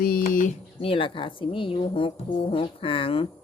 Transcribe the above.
4 นี่แหละค่ะสิมีอยู่หกคู่หกหาง